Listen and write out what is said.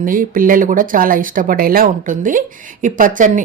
పిల్లలు కూడా చాలా ఇష్టపడేలా ఉంటుంది. ఈ పచ్చడిని.